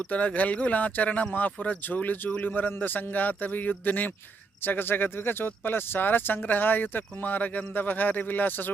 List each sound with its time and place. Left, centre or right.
0.1 s speech: left